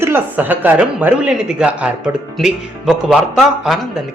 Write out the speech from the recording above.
మిత్రుల సహకారం మరువలేనిదిగా ఏర్పడుతుంది. ఒక వార్త ఆనందాన్ని.